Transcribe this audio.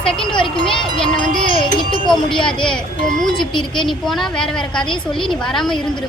Second வரைக்குமே என்னை வந்து இட்டு போக முடியாது, உன் மூஞ்சி இப்படி இருக்குது, நீ போனால் வேறு வேறு கதையை சொல்லி நீ வராமல் இருந்துரு.